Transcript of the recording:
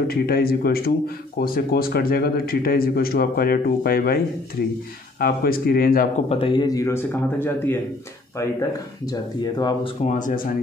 Theta is equal to cos से कोस cut जाएगा तो theta is equal to आपका आ जाएगा 2 पाई बाई 3। आपको इसकी रेंज आपको पता ही है, 0 से कहाँ तक जाती है, पाई तक जाती है, तो आप उसको वहाँ से आसानी।